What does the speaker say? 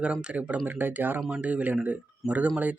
நகரம் திரைப்படம் 2006ஆம் ஆண்டு வெளியானது. மருதமலை.